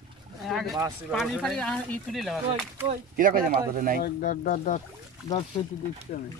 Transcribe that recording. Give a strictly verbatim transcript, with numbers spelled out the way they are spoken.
পানি ফানি ই তুলি লাগা। কিরা কইছে মাছ ওঠে নাই? দশ দশ দশ দশ সেটি দিচ্ছি আমি।